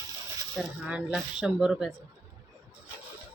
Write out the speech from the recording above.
तर हा आणला 100 रुपयाचा.